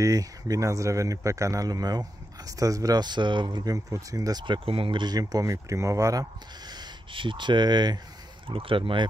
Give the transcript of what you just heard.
Bine ați revenit pe canalul meu. Astăzi vreau să vorbim puțin despre cum îngrijim pomii primăvara și ce lucrări mai e.